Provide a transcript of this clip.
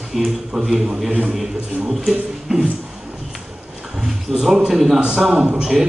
I eto, podijelimo, vjerujem, lijepe trenutke. Dozvolite mi da na samom početku